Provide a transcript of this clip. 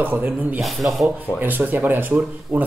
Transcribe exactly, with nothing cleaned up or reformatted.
De un día flojo, Joder. El Suecia-Corea del Sur uno.